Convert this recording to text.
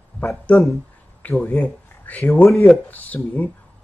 받던 교회 회원이었음이.